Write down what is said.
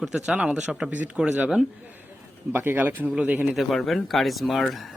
করতে চান, আমাদের শপটা ভিজিট করে যাবেন, বাকি কালেকশনগুলো দেখে নিতে পারবেন। কারিজমার।